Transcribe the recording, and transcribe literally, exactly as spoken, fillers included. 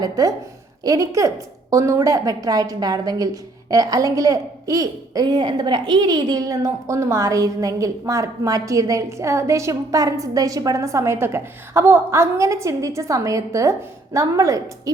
കാലത്ത് എനിക്ക് ഒന്നുകൂടെ ബെറ്റർ ആയിട്ടുണ്ടായിരുന്നെങ്കിൽ, അല്ലെങ്കിൽ ഈ എന്താ പറയുക, ഈ രീതിയിൽ നിന്നും ഒന്ന് മാറിയിരുന്നെങ്കിൽ, മാറി മാറ്റിയിരുന്നെങ്കിൽ, ദേഷ്യം, പാരൻസ് ദേഷ്യപ്പെടുന്ന സമയത്തൊക്കെ. അപ്പോൾ അങ്ങനെ ചിന്തിച്ച സമയത്ത് നമ്മൾ.